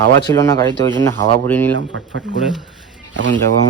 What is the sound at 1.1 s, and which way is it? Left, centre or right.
Speech, right.